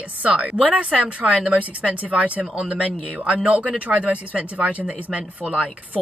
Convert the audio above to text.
So when I say I'm trying the most expensive item on the menu, I'm not going to try the most expensive item that is meant for like